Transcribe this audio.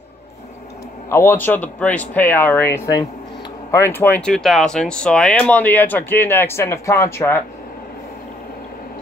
I won't show the Braves payout or anything. 122,000. So I am on the edge of getting that extended contract.